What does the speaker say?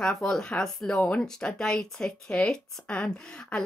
Travel has launched a day ticket and